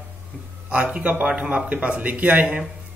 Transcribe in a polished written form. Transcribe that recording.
आगे का पार्ट हम आपके पास लेके आए हैं।